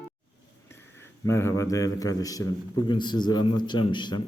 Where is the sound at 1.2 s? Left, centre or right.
Centre.